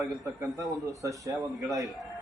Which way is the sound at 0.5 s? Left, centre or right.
Right.